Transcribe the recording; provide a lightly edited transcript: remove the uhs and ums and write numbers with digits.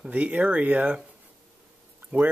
The area where